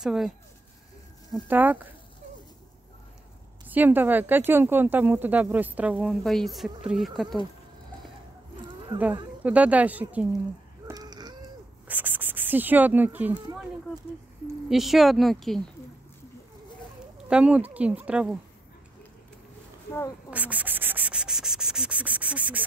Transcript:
Вот так. Всем давай. Котенку он тому туда брось траву, он боится других котов. Да, туда дальше кинь ему. Кс -кс -кс, еще одну кинь. Еще одну кинь. Тому кинь в траву. Кс -кс -кс -кс -кс -кс -кс -кс.